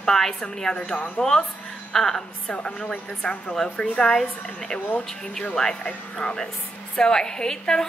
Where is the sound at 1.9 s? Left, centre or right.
Centre.